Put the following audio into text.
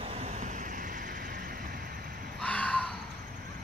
Wow.